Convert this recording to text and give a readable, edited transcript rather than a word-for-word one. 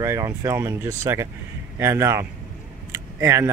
Right on film in just a second. And